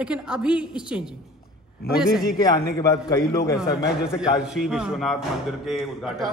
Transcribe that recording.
लेकिन अभी is changing. Modi ji के आने के बाद कई लोग ऐसा, मैं जैसे काशी विश्वनाथ मंदिर के उद्घाटन।